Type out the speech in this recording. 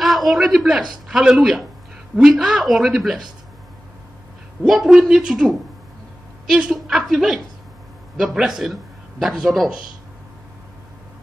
Are already blessed. Hallelujah. We are already blessed. What we need to do is to activate the blessing that is on us.